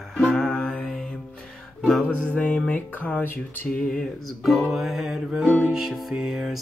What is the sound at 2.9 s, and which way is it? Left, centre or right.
Speech, left.